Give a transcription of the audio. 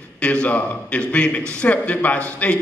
is being accepted by state.